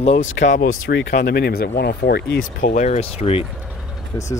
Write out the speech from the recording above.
Los Cabos 3 condominiums at 104 East Polaris Street. This is